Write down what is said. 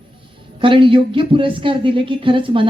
कारण योग्य पुरस्कार दिले की खरंच मना.